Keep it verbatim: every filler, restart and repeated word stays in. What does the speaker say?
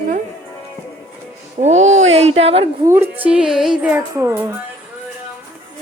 ও, এইটা আবার ঘুরছে, এই দেখো।